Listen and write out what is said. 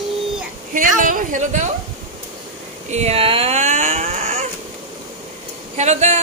Hello hello দাও, ইয়া hello দাও।